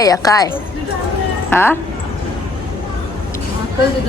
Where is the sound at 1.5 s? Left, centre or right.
Centre.